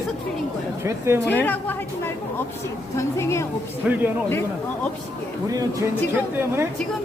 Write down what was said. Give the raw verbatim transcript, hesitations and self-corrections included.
틀린 거예요. 죄 때문에? 죄라고 하지 말고 업식, 전생에 업식. 네? 불교는 어디구나. 어, 업식이에요. 우리는 죄, 지금 죄 때문에 지금.